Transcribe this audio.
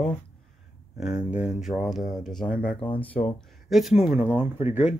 And then draw the design back on. So it's moving along pretty good.